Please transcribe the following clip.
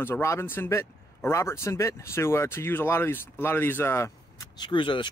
Is a Robinson bit, a Robertson bit. So to use a lot of these screws are the